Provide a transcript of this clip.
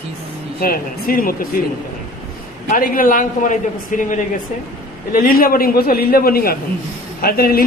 হ্যাঁ হ্যাঁ, সির মতো, সির মতো। আর এগুলো লাং তোমার এই দেখো সিঁড়ি মেরে গেছে। এটা লিল্লা বোর্ডিং বোঝো, লিল্লা বোর্ডিং এখন।